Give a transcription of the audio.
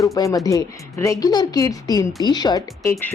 रुपयेमध्ये. Regular kids तीन T shirt 100.